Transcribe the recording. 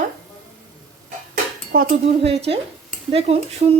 কত দূর হয়েছে দেখুন।